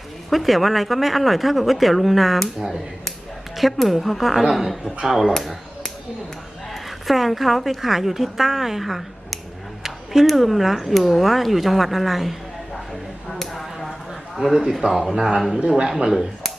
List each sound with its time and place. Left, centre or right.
0.3 s a man's voice: centre
5.3 s a sound: centre
7.1 s speech: centre
13.4 s a sound: centre
14.3 s a man's voice: centre
15.4 s speech: centre
15.8 s a man's voice: centre